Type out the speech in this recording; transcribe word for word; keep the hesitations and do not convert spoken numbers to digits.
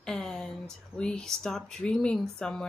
And we stop dreaming somewhere.